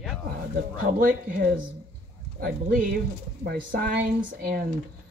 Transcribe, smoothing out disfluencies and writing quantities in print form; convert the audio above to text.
The public has, I believe, by signs and